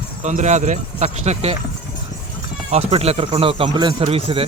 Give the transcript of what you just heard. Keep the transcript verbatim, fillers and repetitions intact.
ತೊಂದರೆ ಆದರೆ ತಕ್ಷಣಕ್ಕೆ ಹಾಸ್ಪಿಟ್ಲಿಗೆ ಕರ್ಕೊಂಡು ಹೋಗೋಕೆ ಆಂಬುಲೆನ್ಸ್ ಸರ್ವಿಸ್ ಇದೆ.